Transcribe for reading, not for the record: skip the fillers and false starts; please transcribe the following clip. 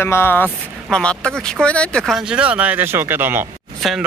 ます。まあ、全く聞こえないって感じではないでしょうけども、線路。